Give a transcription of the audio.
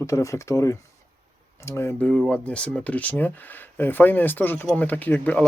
Tu te reflektory były ładnie symetrycznie. Fajne jest to, że tu mamy taki jakby.